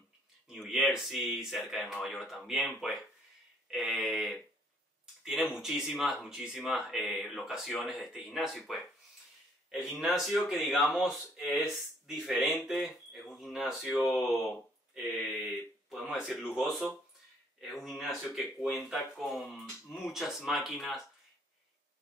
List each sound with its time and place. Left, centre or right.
0.5 s speech: centre
11.5 s speech: left
12.1 s speech: centre
17.8 s speech: centre